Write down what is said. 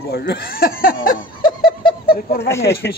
Ty kurwa nie śmiej.